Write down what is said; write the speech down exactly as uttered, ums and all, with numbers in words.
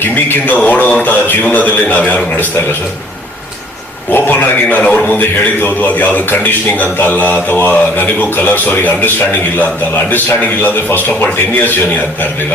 ಗಿಮಿಕ್ಕಿಂದ ಓಡುವಂತ ಜೀವನದಲ್ಲಿ ನಾವ್ಯಾರು ನಡೆಸ್ತಾ ಇಲ್ಲ ಸರ್. ಓಪನ್ ಆಗಿ ನಾನು ಅವ್ರ ಮುಂದೆ ಹೇಳಿದ್ದು ಅದು ಯಾವ್ದು ಕಂಡೀಷನಿಂಗ್ ಅಂತ ಅಲ್ಲ, ಅಥವಾ ನನಗೂ ಕಲರ್ಸ್ ಅವರಿಗೆ ಅಂಡರ್ಸ್ಟ್ಯಾಂಡಿಂಗ್ ಇಲ್ಲ ಅಂತ ಅಲ್ಲ. ಅಂಡರ್ಸ್ಟ್ಯಾಂಡಿಂಗ್ ಇಲ್ಲ ಅಂದ್ರೆ first of all ten years journey ಆಗ್ತಾ ಇರ್ಲಿಲ್ಲ.